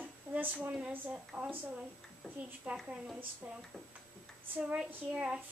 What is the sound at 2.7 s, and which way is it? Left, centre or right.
Speech, centre.